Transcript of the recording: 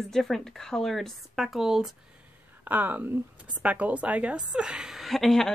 Different colored speckled speckles, I guess. And